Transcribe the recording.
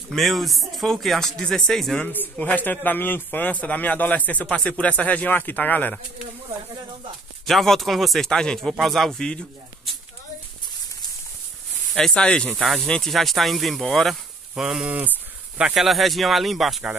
Meus, foi o quê? Acho que 16 anos. O restante da minha infância, da minha adolescência, eu passei por essa região aqui, tá, galera? Já volto com vocês, tá, gente? Vou pausar o vídeo. É isso aí, gente. A gente já está indo embora. Vamos pra aquela região ali embaixo, galera.